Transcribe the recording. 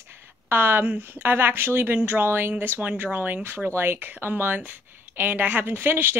I've actually been drawing this one drawing for like a month, and I haven't finished